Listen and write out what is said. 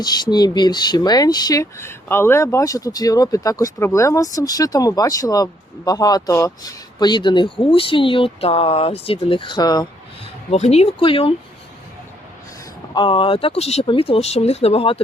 Більші, менші. Але бачу, тут в Європі також проблема з самшитами. Бачила багато поїдених гусінню та з'їдених вогнівкою. А також ще помітила, що в них набагато